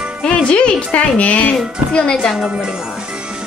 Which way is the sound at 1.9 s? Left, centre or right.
Left.